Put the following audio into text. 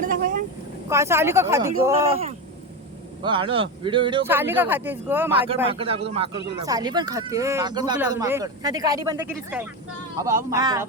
काय साली का खाते गो? Video video. साली का खातेस गो माझी बाई? माकड दाखवतो, माकड तुला दाखवतो. साली पण खाते. भूक माकड दाखवतो, लागले. माकड. साधी गाडी बंद केलीस काय? आबा, आबा, माकड.